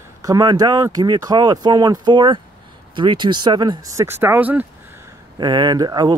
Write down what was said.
Come on down, give me a call at 414-327-6000, and I will